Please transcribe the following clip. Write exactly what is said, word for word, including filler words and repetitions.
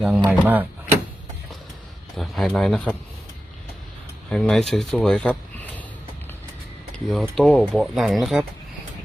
ยางใหม่มาก แต่ภายในนะครับ ภายในสวยๆครับ เกียร์ออโต้เบาะหนังนะครับ